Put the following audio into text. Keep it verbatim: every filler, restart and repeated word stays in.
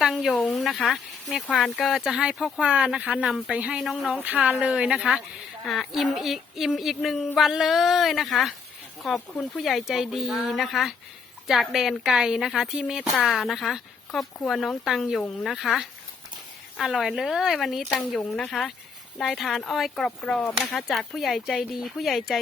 ตังหยงนะคะแม่ควานก็จะให้พ่อควานนะคะนำไปให้น้องๆทานเลยนะคะอ่าอิ่มอีกอิ่มอีกหนึ่งวันเลยนะคะ ขอบคุณผู้ใหญ่ใจดีนะคะ จากแดนไกลนะคะที่เมตตานะคะ ครอบครัวน้องตังหยงนะคะ อร่อยเลยวันนี้ตังหยงนะคะ ได้ทานอ้อยกรอบๆนะคะ จากผู้ใหญ่ใจดีผู้ใหญ่ใจ